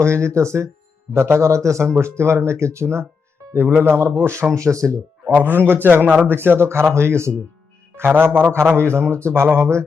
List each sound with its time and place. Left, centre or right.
0.0 s a man's voice: right
3.5 s a man's voice: right
4.5 s a man's voice: right
5.2 s a man's voice: right
8.4 s a man's voice: centre
8.7 s speech: right